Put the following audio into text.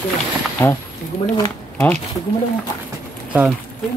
Ha? Gumalaw. Ha? Gumalaw. Saan?